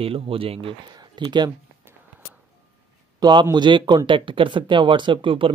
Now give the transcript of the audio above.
Cell हो जाएंगे, ठीक है। तो आप मुझे कांटेक्ट कर सकते हैं व्हाट्सएप के ऊपर।